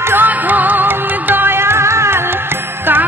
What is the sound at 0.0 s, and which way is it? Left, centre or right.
Music, right.